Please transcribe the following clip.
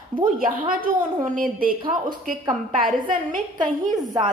वो यहाँ जो उन्होंने देखा उसके कंपैरिजन में कहीं ज्यादा।